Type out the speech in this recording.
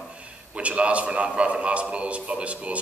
which allows for nonprofit hospitals, public schools,